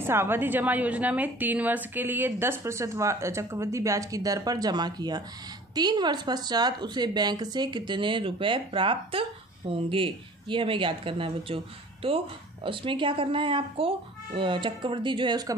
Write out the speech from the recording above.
सावधि जमा योजना में 3 वर्ष के लिए 10% चक्रवृद्धि ब्याज की दर पर जमा किया। 3 वर्ष पश्चात उसे बैंक से कितने रुपए प्राप्त होंगे, ये हमें ज्ञात करना है बच्चों। तो उसमें क्या करना है आपको, चक्रवृद्धि जो है उसका।